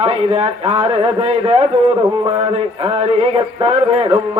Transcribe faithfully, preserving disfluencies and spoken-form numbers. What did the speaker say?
செய்த யாரு செய்த தூதும் அது அறிகத்தான் வேணும்.